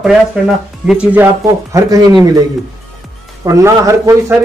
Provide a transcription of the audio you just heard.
प्रयास करना, ये चीज़ें आपको हर कहीं नहीं मिलेगी और ना हर कोई सर।